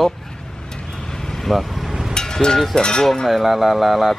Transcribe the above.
Tốt. Vâng. Chứ cái xẻng vuông này là.